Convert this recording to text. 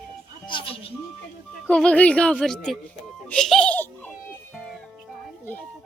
हो बघ, ही घाबरते.